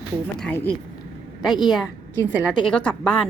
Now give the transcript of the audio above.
ถูมาไถอีก ได้เอีย กินเสร็จแล้วเตเอก็กลับบ้าน